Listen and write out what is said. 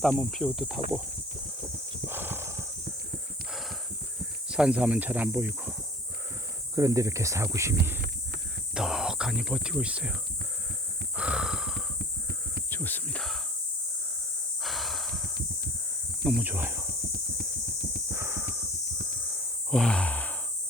땀은 비 오듯 하고 산삼은 잘 안 보이고, 그런데 이렇게 사구심이 떡하니 버티고 있어요. 좋습니다. 너무 좋아요. 와.